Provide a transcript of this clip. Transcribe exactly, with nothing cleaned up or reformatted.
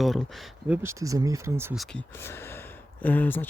Вибачте за мій французький. Е, значить,